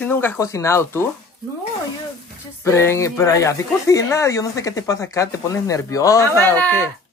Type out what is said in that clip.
¿Nunca has cocinado tú? No, yo sé. Pero allá sí cocina. Yo no sé qué te pasa acá. ¿Te pones nerviosa o qué?